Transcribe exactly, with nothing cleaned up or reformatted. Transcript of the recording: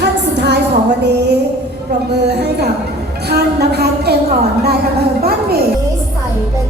ท่านสุดท้ายของวันนี้ปรบมือให้กับท่านนภัสเอ็มอ่อนนายอำเภอบ้านหมี่ใส่เป็น